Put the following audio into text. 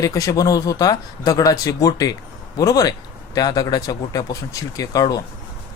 कसे बनवत होता? दगडाचे गोटे, बरोबर आहे. त्या दगडाच्या गोट्यापासून छिलके काढून.